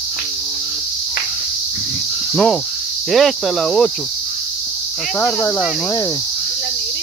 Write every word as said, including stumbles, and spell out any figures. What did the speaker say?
No, esta es la ocho. La sarda es la nueve.